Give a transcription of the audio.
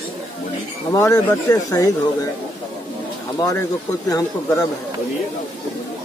हमारे बच्चे शहीद हो गए, हमारे को कुछ हमको गर्व है।